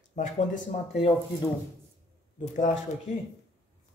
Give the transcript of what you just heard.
Mas quando esse material aqui do plástico aqui,